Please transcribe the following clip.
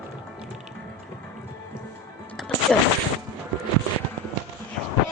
Kapatıyorum.